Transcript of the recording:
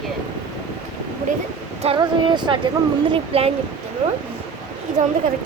ఇప్పుడు ఇది తర్వాత వీడియో స్టార్ట్ చేద్దాం. ముందు నీకు ప్లాన్ చెప్తాను. ఇది ఉంది కదా.